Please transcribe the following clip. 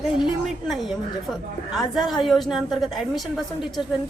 काही लिमिट नाही आहे. म्हणजे आजार हा योजनेअंतर्गत ॲडमिशनपासून डिस्चार्जपर्यंत.